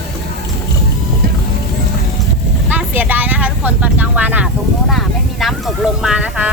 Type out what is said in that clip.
น่าเสียดายนะคะ ทุกคนตอนกลางวันอ่ะ ตรงนู้นอ่ะไม่มีน้ำตกลงมานะคะ